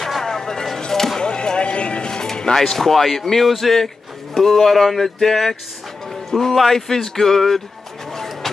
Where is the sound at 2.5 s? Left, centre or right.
Centre.